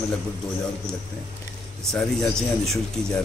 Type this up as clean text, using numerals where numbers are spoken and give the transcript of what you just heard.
लगभग 2000 रुपये लगते हैं। सारी जांचें यहाँ निःशुल्क की जा।